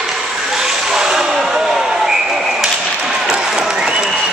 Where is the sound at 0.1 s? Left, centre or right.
Centre.